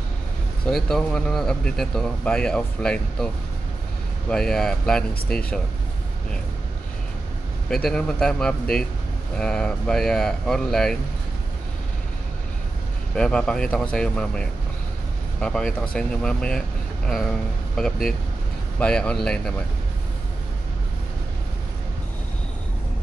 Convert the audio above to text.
So ito, ang ano update na to, via offline to, via planning station. Ayan. Pwede na naman tayo ma-update via online. Pero papakita ko sa iyo mamaya. Papakita ko sa inyo mamaya ang pag-update via online naman.